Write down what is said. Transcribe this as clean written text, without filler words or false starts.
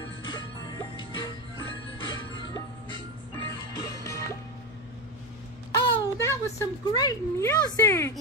Oh, that was some great music.